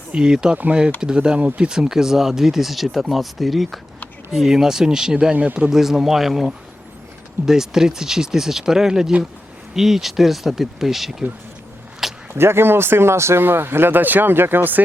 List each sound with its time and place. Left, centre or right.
0.1 s speech: centre
5.3 s speech: right
5.7 s speech: centre
12.3 s speech: right
13.4 s speech: right